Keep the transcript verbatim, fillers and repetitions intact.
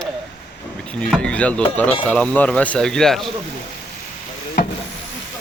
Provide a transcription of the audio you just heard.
Bütün yüce güzel dostlara selamlar ve sevgiler.